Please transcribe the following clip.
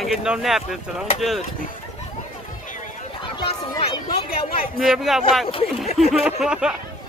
Ain't getting no napkins, so don't judge me. I brought some white. We both got white. Yeah, we got white.